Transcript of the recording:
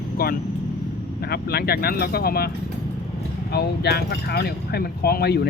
ก่อน นะครับ หลังจากนั้นเราก็เอา ยางพักเท้าเนี่ยให้มันคล้องไว้อยู่ใน